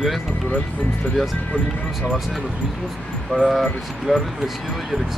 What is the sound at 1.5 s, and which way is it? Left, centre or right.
Speech, left.